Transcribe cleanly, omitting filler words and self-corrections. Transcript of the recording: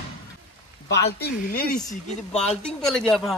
বাল্টিং হিলে দিছি, কিন্তু বাল্টিং পেলে দিয়া।